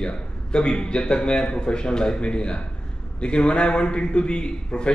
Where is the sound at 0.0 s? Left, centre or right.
Left.